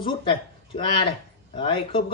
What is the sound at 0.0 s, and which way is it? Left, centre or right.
Speech, centre.